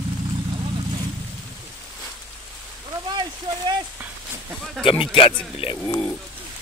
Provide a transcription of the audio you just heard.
Дрова еще есть? Камикадзе, бля, у.